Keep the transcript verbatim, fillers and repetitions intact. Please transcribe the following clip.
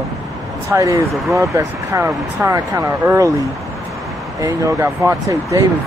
Tight ends and running backs are kind of retiring kind of early. And, you know, got Vontae Davis.